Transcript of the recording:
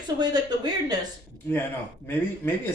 Away like the weirdness. Yeah, I know. Maybe.